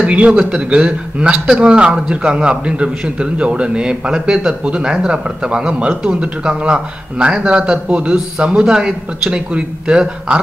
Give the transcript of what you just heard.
விநியோகஸ்தர்கள் நஷ்டமாக அடைஞ்சிருக்காங்க அப்படின்ற விஷயம் தெரிஞ்ச உடனே பல பேர் தற்போது நயன்தாரா படத்தை வாங்க மறுத்து வந்துட்டு இருக்காங்களாம். நயன்தாரா தற்போது சமுதாய பிரச்சனை குறித்த